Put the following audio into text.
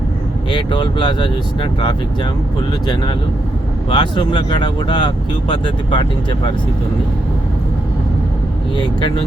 ఏ toll plaza చూసినా traffic jam, full జనాలు. వాష్రూమ్ల కాడ కూడా క్యూ పద్ధతి పాటించే పరిస్థితి ఉంది. ఇక ఇక్కడి నుంచి.